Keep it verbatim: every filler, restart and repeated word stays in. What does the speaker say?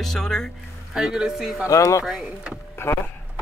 Shoulder. How you gonna see if I'm in frame? Huh?